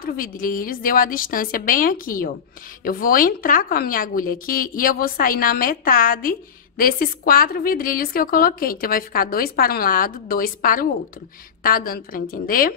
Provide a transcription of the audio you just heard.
Vidrilhos, deu a distância bem aqui, ó. Eu vou entrar com a minha agulha aqui e eu vou sair na metade desses 4 vidrilhos que eu coloquei. Então, vai ficar 2 para um lado, 2 para o outro. Tá dando pra entender?